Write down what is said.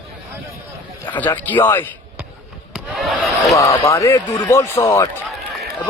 দেখা যাক কি হয়। বাবারে, দুর্বল শট।